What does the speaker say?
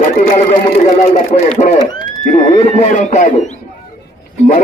పట్టుదలగా ముందుకు వెళ్ళాలి తప్ప ఎక్కడో ఇది ఓడిపోవడం కాదు.